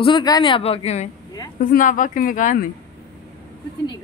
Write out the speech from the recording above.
उसने कहा नहीं आप बाकी में, उसने आप बाकी में कहा नहीं। कुछ नहीं।